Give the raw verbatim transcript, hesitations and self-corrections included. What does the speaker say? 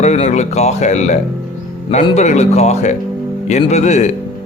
உறவினர்களுக்காக அல்ல, நண்பர்களுக்காக என்பது.